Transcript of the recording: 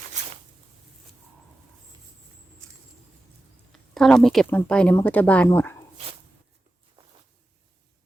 ถ้าเราไม่เก็บมันไปเนี่ยมันก็จะบานหมด